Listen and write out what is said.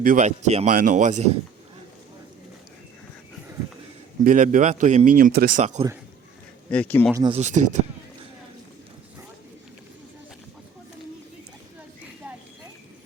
Бюветті я маю на увазі. Біля бювету є мінімум три сакури, які можна зустріти.